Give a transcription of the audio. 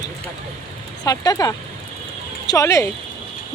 60 টাকা চলে।